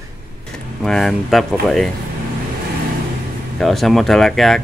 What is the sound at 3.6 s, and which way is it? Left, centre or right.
Speech, centre.